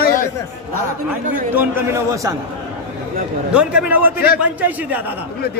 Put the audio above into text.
आणि मी 2 कमी 90 सांगा, 2 कमी 90 तरी 85 द्या दादा.